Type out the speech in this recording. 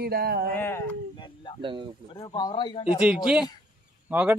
ഈ ചിരിക്ക് നോക്കട്ടെ.